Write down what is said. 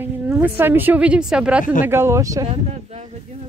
Ну, мы с вами еще увидимся обратно на галоше. Да, в один.